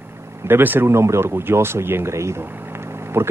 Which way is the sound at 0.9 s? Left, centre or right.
Right.